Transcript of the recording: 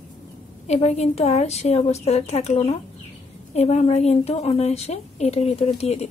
এবার কিন্তু আর সেই অবস্থাটা থাকলো না। এবার আমরা কিন্তু অনায়াসে এটার ভিতরে দিয়ে দিব।